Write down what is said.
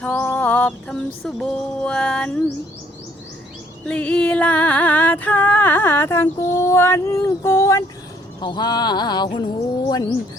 ชอบทำสุบวน ลีลาท่าทางกวนกวน เฮาห้าหุนหวน